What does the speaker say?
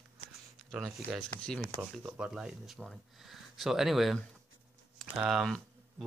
I don't know if you guys can see me properly, got bad lighting this morning. So anyway,